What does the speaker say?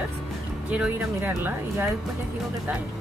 Quiero ir a mirarla y ya después les digo qué tal.